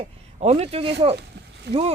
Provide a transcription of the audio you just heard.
어느 쪽에서 요.